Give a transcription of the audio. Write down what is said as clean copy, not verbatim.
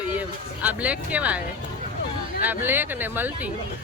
એમ. આ બ્લેક કેવા હે? આ બ્લેક ને મલ્ટી.